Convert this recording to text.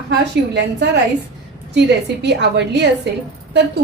हा शिवल्यांचा राईसची रेसिपी आवडली असेल तर.